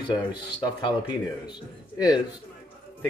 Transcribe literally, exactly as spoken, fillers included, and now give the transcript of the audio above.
Stuffed jalapenos is take